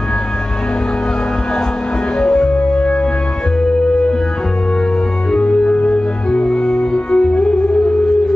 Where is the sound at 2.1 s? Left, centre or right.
Left.